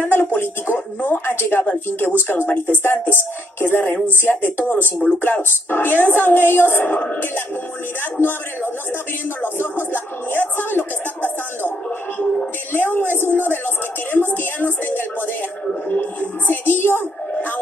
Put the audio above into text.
Escándalo político no ha llegado al fin que buscan los manifestantes, que es la renuncia de todos los involucrados. Piensan ellos que la comunidad no está abriendo los ojos, la comunidad sabe lo que está pasando. De León es uno de los que queremos que ya no esté en el poder. Zedillo,